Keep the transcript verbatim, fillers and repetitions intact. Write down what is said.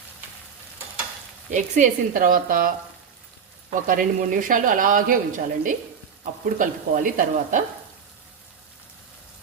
Eggs వేసిన తర్వాత ఒక రెండు మూడు నిమిషాలు అలాగే ఉంచాలండి. అప్పుడు కలుపుకోవాలి తర్వాత.